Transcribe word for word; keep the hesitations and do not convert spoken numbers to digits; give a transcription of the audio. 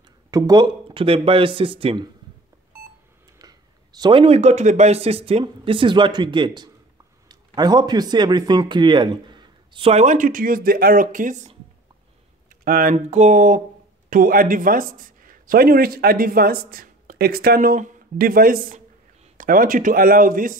to go to the BIOS system. So when we go to the BIOS system, this is what we get. I hope you see everything clearly. So I want you to use the arrow keys and go to advanced. So when you reach advanced, external device, I want you to allow this.